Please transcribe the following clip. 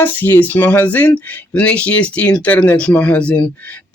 Є магазин, в них є і інтернет-магазин.